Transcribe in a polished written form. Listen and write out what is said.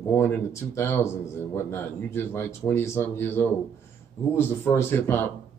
Born in the 2000s and whatnot. You just like 20-something years old. Who was the first hip hop?